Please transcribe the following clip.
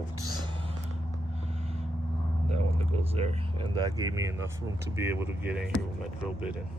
That one that goes there, and that gave me enough room to be able to get in here with my drill bit and